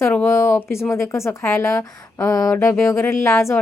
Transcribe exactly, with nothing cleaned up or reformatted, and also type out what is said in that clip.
सर्व ऑफिसमध्ये कसं खायला डबे वगैरे लाज.